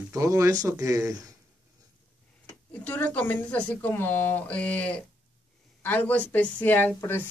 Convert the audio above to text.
Todo eso que... ¿Y tú recomiendas así como algo especial, por decir?